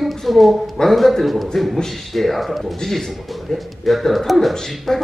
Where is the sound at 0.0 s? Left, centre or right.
Centre.